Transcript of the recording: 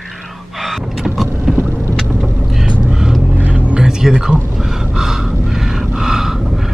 Guys ये देखो।